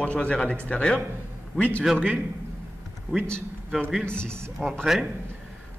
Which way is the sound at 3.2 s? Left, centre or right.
Centre.